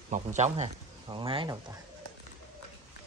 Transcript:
Một con trống ha, còn máy đâu ta.